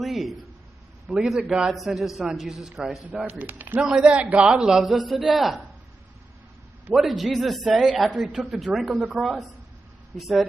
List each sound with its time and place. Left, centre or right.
0.0 s a man's voice: centre
3.3 s speech: right
3.8 s a man's voice: centre
6.9 s a man's voice: centre
7.7 s a man's voice: centre
8.5 s a man's voice: centre